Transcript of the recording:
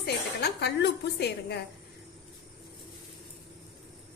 சேர்த்துக்கலாம். கல்லுப்பு சேருங்க.